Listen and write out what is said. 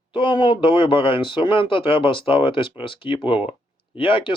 Тому до вибору інструмента треба ставитись прискіпливо. Якісний.